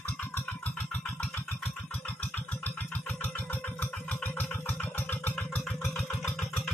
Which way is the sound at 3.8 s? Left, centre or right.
Left.